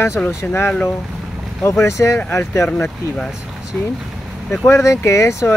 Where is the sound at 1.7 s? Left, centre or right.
Left.